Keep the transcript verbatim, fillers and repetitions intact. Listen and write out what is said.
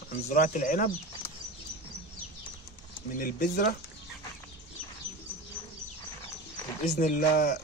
عن زراعة العنب من البذرة، وبإذن الله.